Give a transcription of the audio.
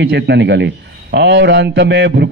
चेतना निकाली और अंत में।